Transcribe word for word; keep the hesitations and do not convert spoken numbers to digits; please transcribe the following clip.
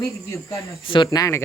มียืมก่อนนะ สุดนางนี่